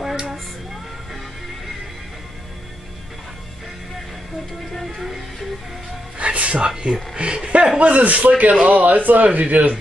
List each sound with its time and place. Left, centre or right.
0.0 s female singing: centre
4.9 s music: centre
6.1 s a sound: right
6.8 s speech: right
7.8 s speech: right